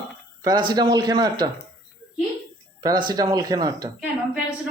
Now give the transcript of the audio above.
Paracetamol খেয়ে নাও একটা। কি? প্যারাসিটামল খেয়ে নাও একটা। কেন? প্যারাসিটামল।